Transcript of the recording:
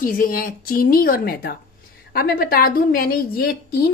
चीज़ें हैं, चीनी और मैदा। अब मैं बता दूं, मैंने ये 3